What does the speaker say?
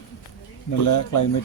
നല്ല ക്ലൈമറ്റ്.